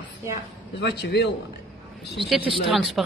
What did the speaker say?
Ja. Dus wat je wil. Soms Dus dit is transparant.